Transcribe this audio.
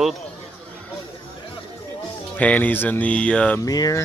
Panties in the mirror.